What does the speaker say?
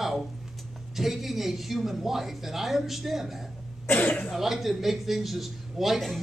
Taking a human life, and I understand that. I like to make things as light and